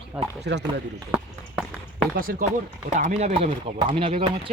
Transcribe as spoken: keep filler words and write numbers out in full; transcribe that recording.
আচ্ছা। সিরাজদৌল্লার বিরুদ্ধে। ওই পাশের কবর ওটা আমিনা বেগমের কবর। আমিনা বেগম হচ্ছে।